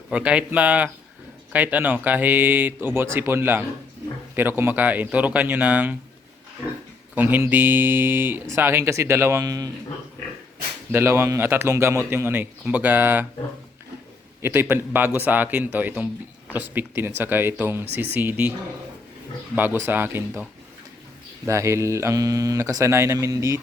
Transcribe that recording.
Or kahit ano, kahit ubot sipon lang, pero kumakain, turukan nyo ng, kung hindi, sa akin kasi tatlong gamot yung ano eh. Kumbaga, ito ay bago sa akin to, itong Prospectin at saka itong CCD. Bago sa akin to. Dahil ang nakasanay namin dito,